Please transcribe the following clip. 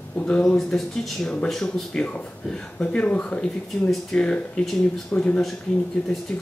Удалось достичь больших успехов. Во-первых, эффективность лечения бесплодия в нашей клинике достигла.